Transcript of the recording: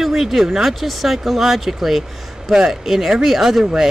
Do we do, not just psychologically, but in every other way?